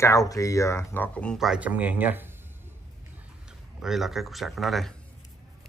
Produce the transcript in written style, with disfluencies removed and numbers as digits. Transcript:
Cao thì nó cũng vài trăm ngàn nha. Đây là cái cục sạc của nó đây.